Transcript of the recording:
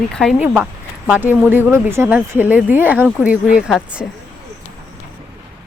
খাইনি, বাটির মুড়িগুলো বিছানায় ফেলে দিয়ে এখন কুড়িয়ে কুড়িয়ে খাচ্ছে।